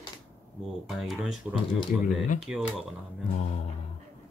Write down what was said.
뭐 만약 이런 식으로 하면 뭐 네, 끼워가거나 하면.